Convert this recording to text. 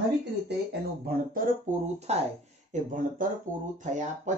રીતે એનું ભણતર પૂરું થાય, એ ભણતર પૂરું થયા પછી.